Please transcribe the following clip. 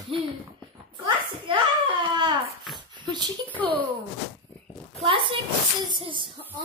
Classic! Ah! Chico! Classic is his.